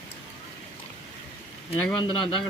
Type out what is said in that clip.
எனக்கு வந்து நான் தான்.